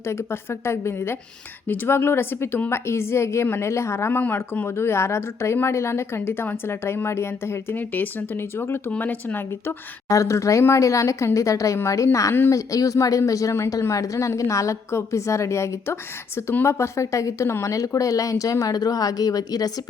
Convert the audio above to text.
ಪರ್ಫೆಕ್ಟಾಗಿ ಬಂದಿದೆ. ನಿಜವಾಗ್ಲೂ ರೆಸಿಪಿ ತುಂಬ ಈಸಿಯಾಗಿ ಮನೆಯಲ್ಲೇ ಆರಾಮಾಗಿ ಮಾಡ್ಕೊಬೋದು. ಯಾರಾದರೂ ಟ್ರೈ ಮಾಡಿಲ್ಲ ಅಂದರೆ ಖಂಡಿತ ಒಂದ್ಸಲ ಟ್ರೈ ಮಾಡಿ ಅಂತ ಹೇಳ್ತೀನಿ. ಟೇಸ್ಟ್ ಅಂತೂ ನಿಜವಾಗ್ಲೂ ತುಂಬಾ ಚೆನ್ನಾಗಿತ್ತು. ಯಾರಾದರೂ ಟ್ರೈ ಮಾಡಿಲ್ಲ ಅಂದರೆ ಖಂಡಿತ ಟ್ರೈ ಮಾಡಿ. ನಾನು ಯೂಸ್ ಮಾಡಿದ ಮೆಜರ್ಮೆಂಟಲ್ಲಿ ಮಾಡಿದ್ರೆ ನನಗೆ 4 ಪಿಜ್ಜಾ ರೆಡಿಯಾಗಿತ್ತು. ಸೊ ತುಂಬ ಪರ್ಫೆಕ್ಟಾಗಿತ್ತು. ನಮ್ಮ ಮನೇಲಿ ಕೂಡ ಎಲ್ಲ ಎಂಜಾಯ್ ಮಾಡಿದ್ರು. ಹಾಗೆ ಇವತ್ತು ಈ ರೆಸಿಪಿ.